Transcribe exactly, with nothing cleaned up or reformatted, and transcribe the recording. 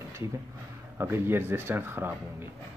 ठीक है, अगर ये रेजिस्टेंस ख़राब होंगे।